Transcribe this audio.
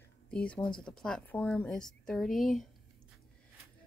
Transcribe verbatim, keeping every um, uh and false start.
These ones with the platform is thirty.